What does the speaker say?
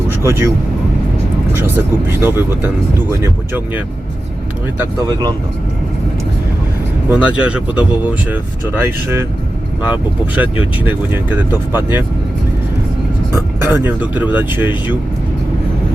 Uszkodził. Muszę sobie kupić nowy, bo ten długo nie pociągnie. No i tak to wygląda. Mam nadzieję, że podobał Wam się wczorajszy, no albo poprzedni odcinek, bo nie wiem, kiedy to wpadnie. Nie wiem, do którego będę dzisiaj jeździł.